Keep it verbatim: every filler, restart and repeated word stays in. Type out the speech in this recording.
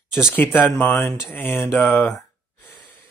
Just keep that in mind. And, uh,